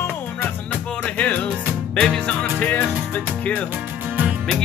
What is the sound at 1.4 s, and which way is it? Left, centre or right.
Music, centre.